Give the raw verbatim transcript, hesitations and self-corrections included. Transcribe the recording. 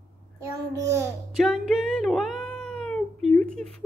Jungle. Jungle. Wow, beautiful.